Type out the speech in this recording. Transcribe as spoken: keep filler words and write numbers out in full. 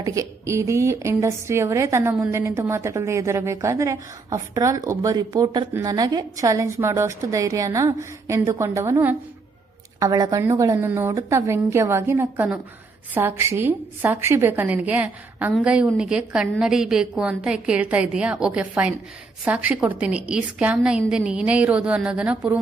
ಇಡೀ ಇಂಡಸ್ಟ್ರಿಯವರೇ ತನ್ನ ಮುಂದೆ ನಿಂತು ಮಾತಾಡಲು ಹೆದರಬೇಕಾದರೆ ಆಫ್ಟರ್ ಆಲ್ ಒಬ್ಬ ರಿಪೋರ್ಟರ್ ನನಗೆ ಚಾಲೆಂಜ್ ಮಾಡೋ ಅಷ್ಟು ಧೈರ್ಯನಾ ಎಂದುಕೊಂಡವನು ಅವಳ ಕಣ್ಣುಗಳನ್ನು ನೋಡುತ್ತಾ ವ್ಯಂಗ್ಯವಾಗಿ ನಕ್ಕನು. ಸಾಕ್ಷಿ? ಸಾಕ್ಷಿ ಬೇಕಾ ನಿನಗೆ? ಅಂಗೈ ಹುಣ್ಣಿಗೆ ಕನ್ನಡಿ ಬೇಕು ಅಂತ ಕೇಳ್ತಾ ಇದೀಯಾ? ಓಕೆ ಫೈನ್, ಸಾಕ್ಷಿ ಕೊಡ್ತೀನಿ. ಈ ಸ್ಕ್ಯಾಮ್ನ ಹಿಂದೆ ನೀನೇ ಇರೋದು ಅನ್ನೋದನ್ನ ಪ್ರೂವ್.